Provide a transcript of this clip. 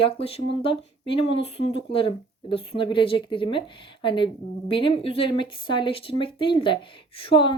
Yaklaşımında benim ona sunduklarım ya da sunabileceklerimi hani benim üzerime kişiselleştirmek değil de şu an.